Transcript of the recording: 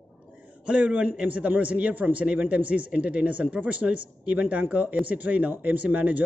Hello everyone, MC Thamizharasan here from Chennai Event MCs, Entertainers and Professionals, Event Anchor, MC Trainer, MC Manager.